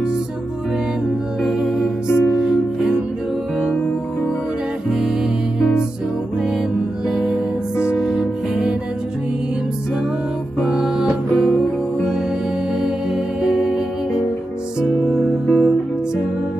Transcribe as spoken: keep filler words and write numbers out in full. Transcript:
So friendless, and the road ahead so endless, and a dream so far away. Sometimes.